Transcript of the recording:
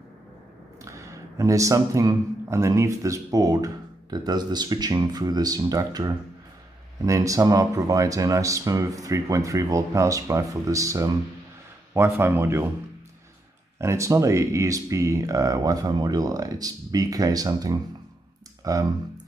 And there's something underneath this board that does the switching through this inductor, and then somehow provides a nice smooth 3.3 volt power supply for this Wi-Fi module. And it's not a ESP Wi-Fi module, it's BK something.